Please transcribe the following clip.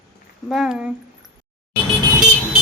Bye.